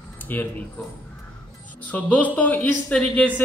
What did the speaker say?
Here we go. So दोस्तों, इस तरीके से।